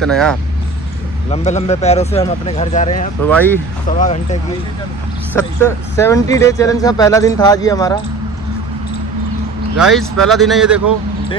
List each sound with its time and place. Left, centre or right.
0.0 s a man's voice: centre
1.3 s speech: centre
3.3 s a man's voice: centre
4.0 s speech: centre
5.3 s speech: centre
9.8 s a man's voice: centre